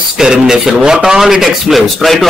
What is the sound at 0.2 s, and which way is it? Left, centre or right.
A man's voice, centre.